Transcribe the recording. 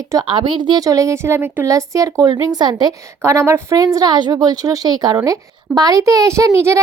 একটু আবির দিয়ে চলে গেছিলাম একটু লাস্সি আর কোল্ড ড্রিঙ্কস আনতে, কারণ আমার ফ্রেন্ডসরা আসবে বলছিল সেই কারণে। বাড়িতে এসে নিজেরা।